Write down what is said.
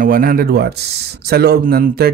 100 watts sa loob ng 30